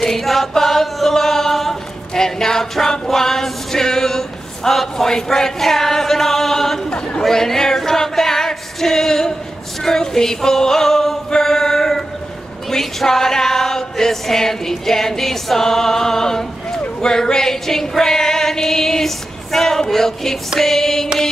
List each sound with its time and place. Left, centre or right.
0.0 s a capella: centre
2.1 s male singing: centre
6.9 s chatter: left
7.2 s female singing: centre
9.8 s singing: centre
11.2 s choir: centre
12.6 s chant: centre
17.0 s female singing: centre